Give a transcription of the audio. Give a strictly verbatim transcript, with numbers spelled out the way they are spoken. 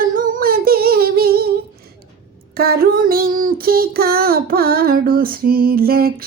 హనుమదేవి, కరుణించి కాపాడు శ్రీలక్ష్మి.